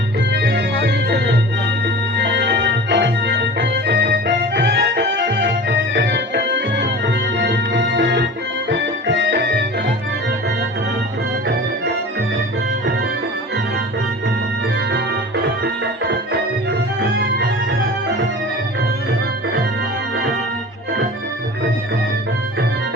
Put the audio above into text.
(no speech)